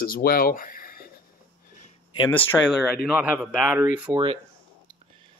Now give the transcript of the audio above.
As well. And this trailer, I do not have a battery for it.